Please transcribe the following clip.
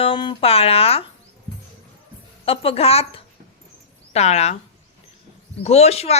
पाळा, अपघात टाळा. घोषवाक्य.